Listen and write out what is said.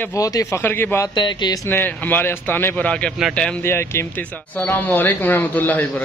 बहुत ही फ़ख्र की बात है कि इसने हमारे आस्थाने पर आके अपना टाइम दिया है कीमती सा। अस्सलाम वालेकुम रहमतुल्लाहि।